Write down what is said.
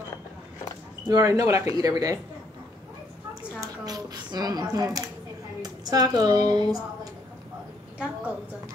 You already know what I could eat every day. Tacos. Tacos. Tacos.